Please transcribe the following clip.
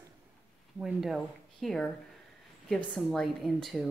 Window here gives some light into